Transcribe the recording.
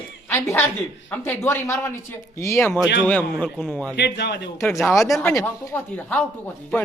આ બિહાર દેવી આમ થઈ દોરી મારવાની છે. ઈ એમ અડધું એમ હરખું નું હાલે. ઠેઠ જવા દેવું. થોડુંક જવા દે ને પણ. હાવ ટૂંકો થઈ જાય, હાવ ટૂંકો થઈ જાય.